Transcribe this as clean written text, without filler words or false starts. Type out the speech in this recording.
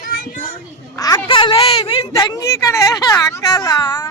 ಅಕ್ಕಲೇ, ನಿನ್ ತಂಗಿ ಕಡೆ, ಅಕ್ಕಲ್ಲ.